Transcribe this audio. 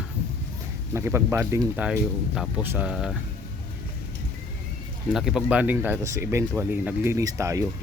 Nakipagbonding tayo tapos eventually naglinis tayo.